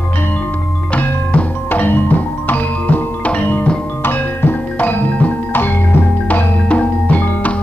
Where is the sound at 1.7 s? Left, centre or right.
Left.